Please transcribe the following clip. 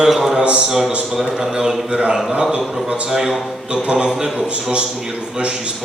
Oraz gospodarka neoliberalna doprowadzają do ponownego wzrostu nierówności.